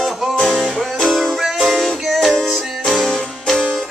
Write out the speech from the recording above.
hole where the rain gets in.